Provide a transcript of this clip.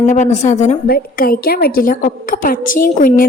പറഞ്ഞ സാധനം. ബട്ട് കഴിക്കാൻ പറ്റില്ല, ഒക്കെ പച്ചയും കുഞ്ഞ്.